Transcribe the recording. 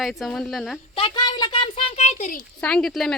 जायचं म्हणलं ना. काय कावीला काम सांग काहीतरी. सांगितलं मी.